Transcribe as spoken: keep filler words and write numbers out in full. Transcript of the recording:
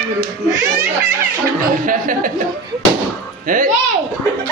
Hey.